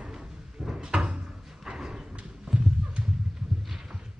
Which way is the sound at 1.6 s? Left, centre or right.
Centre.